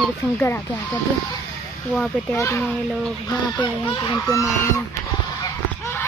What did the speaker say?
Singer आके आ गया, वहाँ पे तैयारी हैं ये लोग, यहाँ पे घंटियाँ मार रहे हैं।